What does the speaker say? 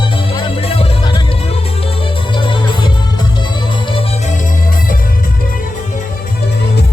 मीडियावाले जागा घेतली.